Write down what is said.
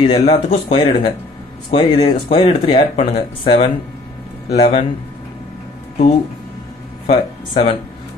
இது எல்லாத்துக்கும் ஸ்கொயர் எடுங்க. இது ஸ்கொயர் எடுத்துட்டு ஆட் பண்ணுங்க. 7 11 2 5 7.